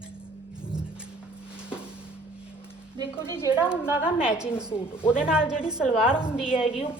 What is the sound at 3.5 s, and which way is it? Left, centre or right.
Music, centre.